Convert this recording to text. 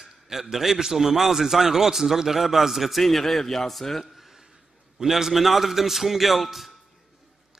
דער אייבערשטער זאל ממלא זיין זיין רצון, זאגט דער רבי אז רצון יראיו יעשה, און ער איז מנדב דעם סכום געלט.